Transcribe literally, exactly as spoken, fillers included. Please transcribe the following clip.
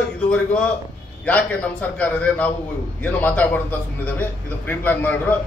ಇದುವರೆಗೂ ಯಾಕೆ ನಮ್ಮ ಸರ್ಕಾರ ಇದೆ, ನಾವು ಏನು ಮಾತಾಡಬಾರ್ದು ಅಂತ ಸುಮ್ಮನಿದ್ದೇವೆ. ಇದು ಪ್ರೀ ಪ್ಲಾನ್ ಮಾಡಿದ್ರು.